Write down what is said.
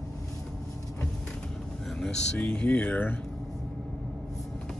And let's see here.